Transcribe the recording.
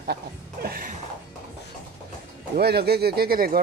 Y bueno, ¿qué querés?